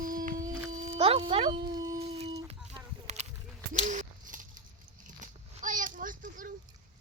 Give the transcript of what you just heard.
કરું કરું. ઓય, એક વસ્તુ કરું.